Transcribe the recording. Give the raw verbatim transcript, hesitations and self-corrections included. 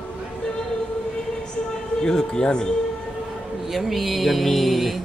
You look yummy. Yummy. Yummy.